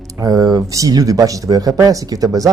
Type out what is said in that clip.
Всі люди бачать твоє ХП, скільки в тебе.